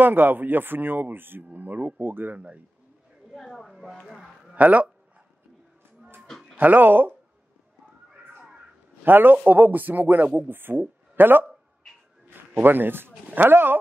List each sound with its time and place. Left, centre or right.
0.0 s a man's voice: right
3.3 s a woman's voice: centre
4.6 s speech: right
6.5 s a man's voice: right
9.0 s a man's voice: right
12.5 s speech: right